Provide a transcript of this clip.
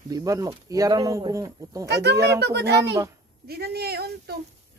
Di ba iyara man kung utong adi iyarang Kagamay bagod ani. pugnan ba? Di na niya unto.